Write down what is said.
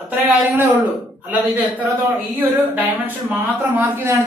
അത്രേ കാര്യങ്ങളേ ഉള്ളൂ. അല്ലാതെ ഇത് എത്രത്തോളം ഈ ഒരു ഡയമെൻഷൻ മാത്രം മാർക്ക് ചെയ്താണ്.